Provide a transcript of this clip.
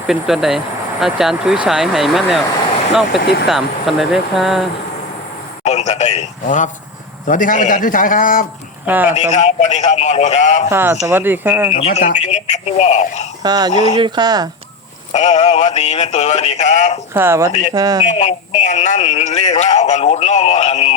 เป็นตัวใด อาจารย์ชุยฉายให้มาแล้วลองไปติดตามกันได้เลยค่ะ เบิ่งก็ได้ อ๋อครับ สวัสดีครับอาจารย์ชุยฉายครับ ค่ะ สวัสดีครับสวัสดีครับหมอรวยครับ ค่ะ สวัสดีค่ะ ครับอาจารย์ อยู่ในกันด้วยว่า ค่ะอยู่ค่ะ เออสวัสดีแม่ตุ้ยสวัสดีครับ ค่ะสวัสดีค่ะ เมื่อนั่นเรียกแล้วก็รุดเนาะอัน